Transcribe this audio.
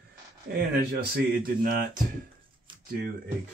And as you'll see, it did not do a